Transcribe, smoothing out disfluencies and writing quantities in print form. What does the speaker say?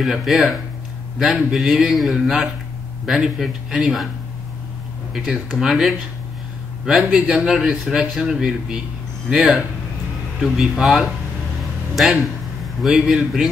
Will appear, then believing will not benefit anyone. It is commanded, when the general resurrection will be near to befall, then we will bring